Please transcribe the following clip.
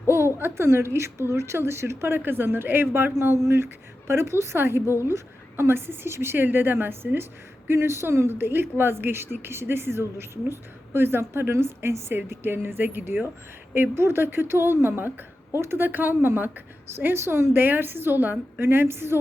O atanır, iş bulur, çalışır, para kazanır, ev, bark, mal, mülk, para pul sahibi olur ama siz hiçbir şey elde edemezsiniz. Günün sonunda da ilk vazgeçtiği kişi de siz olursunuz. O yüzden paranız en sevdiklerinize gidiyor. Burada kötü olmamak, ortada kalmamak, en son değersiz olan, önemsiz